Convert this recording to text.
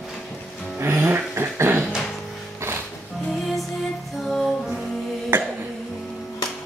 Is it the wind?